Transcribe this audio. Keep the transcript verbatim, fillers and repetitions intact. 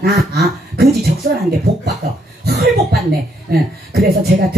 아, 아, 거지 적선한 게 복 받아. 헐 복 받네. 예. 그래서 제가.